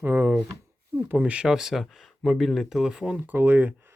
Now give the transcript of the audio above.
ну, поміщався мобільний телефон, коли.